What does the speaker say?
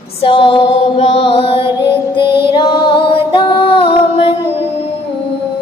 सौ बार तेरा दामन।